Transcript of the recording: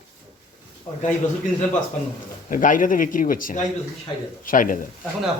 আর গাই বাছুর কিনেছিলাম 55,000। গাড়িটাতে বিক্রি করছেন? গাই বাছুর 60,000। 60,000। এখন।